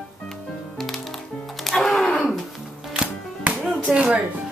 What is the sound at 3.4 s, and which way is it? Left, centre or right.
Music, right.